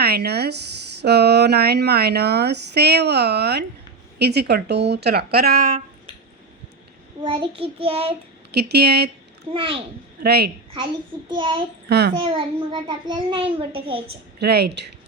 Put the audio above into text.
Minus 9 minus 7 is equal to, चला करा. वर किती आहेत? किती आहेत? 9. राईट. खाली किती आहेत? हां. 7. मग आता आपल्याला 9 बोट घ्यायचे. राईट.